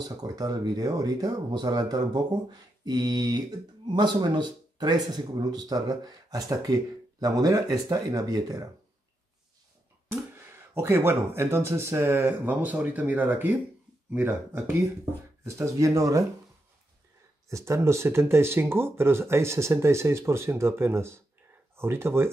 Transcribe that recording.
A cortar el video ahorita, vamos a adelantar un poco y más o menos 3 a 5 minutos tarda hasta que la moneda está en la billetera. Ok, bueno, entonces vamos ahorita a mirar aquí. Mira, aquí estás viendo ahora, están los 75, pero hay 66% apenas. Ahorita voy.